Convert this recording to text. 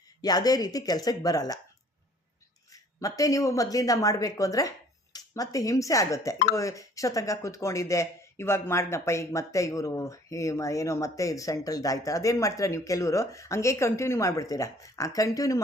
ಯಾವುದೇ ರೀತಿ ಕೆಲಸಕ್ಕೆ ಬರಲ್ಲ. ಮತ್ತೆ ನೀವು ಮೊದಲಿಂದ ಮಾಡಬೇಕು ಅಂದರೆ ಮತ್ತೆ ಹಿಂಸೆ ಆಗುತ್ತೆ. ಅಯ್ಯೋ, ಇಷ್ಟೊತ್ತನಕ ಕೂತ್ಕೊಂಡಿದ್ದೆ, ಇವಾಗ ಮಾಡಿದ್ನಪ್ಪ, ಈಗ ಮತ್ತೆ ಇವರು ಏನೋ ಮತ್ತೆ ಇದು ಸೆಂಟ್ರಲ್ದಾಯ್ತು. ಅದೇನು ಮಾಡ್ತೀರಾ ನೀವು ಕೆಲವರು ಹಂಗೆ ಕಂಟಿನ್ಯೂ ಮಾಡಿಬಿಡ್ತೀರ. ಆ ಕಂಟಿನ್ಯೂ.